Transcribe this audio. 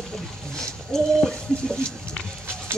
អូយ។